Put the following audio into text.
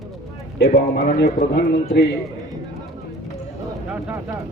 এবং মাননীয় প্রধানমন্ত্রী।